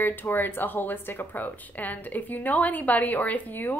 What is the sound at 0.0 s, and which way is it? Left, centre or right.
Speech, left.